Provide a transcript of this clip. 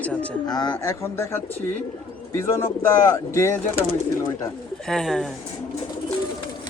আচ্ছা। এখন দেখাচ্ছি pigeon of the day যেটা হয়েছিল ওইটা। হ্যাঁ হ্যাঁ হ্যাঁ।